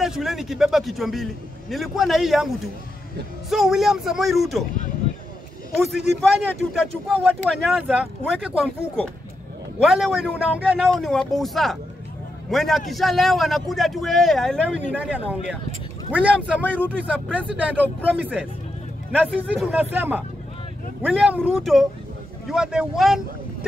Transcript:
Shule nikibeba kichwa mbili, nilikuwa na hii yangu tu. So William Samoei Ruto, usijifanye tutachukua watu wa Nyanza uweke kwa mfuko. Wale wenye unaongea nao ni wabusa. Mwenye akishalewa anakuja tu yeye haelewi ni nani anaongea. William Samoei Ruto is a president of promises. Na sisi tunasema William Ruto, you are the one.